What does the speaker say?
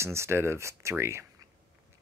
Instead of 3.